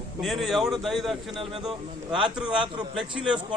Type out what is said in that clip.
నేను ఎవడు దయదాక్షిణ్యాల మీద రాత్రి రాత్రి ఫ్లెక్సీలు వేసుకో.